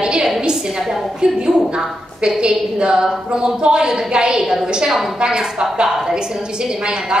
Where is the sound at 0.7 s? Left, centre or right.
Centre.